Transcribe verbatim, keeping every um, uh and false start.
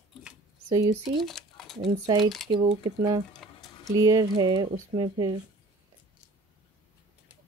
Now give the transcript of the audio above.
So you see inside कि वो कितना क्लियर है उसमें फिर।